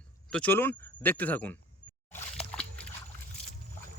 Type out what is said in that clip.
তো চলুন দেখতে থাকুন।